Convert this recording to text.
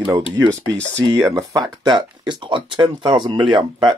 You know, the USB-C and the fact that it's got a 10,000 milliamp battery.